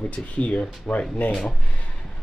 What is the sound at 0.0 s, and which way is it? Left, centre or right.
Speech, left.